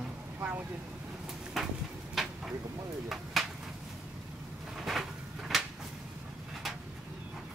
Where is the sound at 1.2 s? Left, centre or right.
Centre.